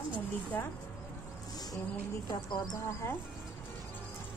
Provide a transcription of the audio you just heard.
मूली का, ये मूली का पौधा है।